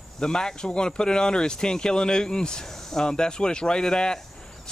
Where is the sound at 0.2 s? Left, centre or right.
Left.